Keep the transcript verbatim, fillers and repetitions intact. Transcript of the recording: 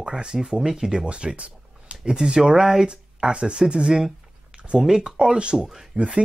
Democracy fɔ mek yu demonstrate. It is your right as a citizen fɔ mek also yu tink.